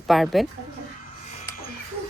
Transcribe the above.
পারবেন।